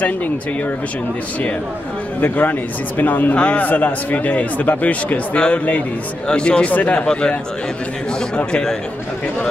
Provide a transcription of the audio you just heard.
Sending to Eurovision this year? The grannies, it's been on the news the last few days. The babushkas, the old ladies. I saw something about that in the news today. Okay.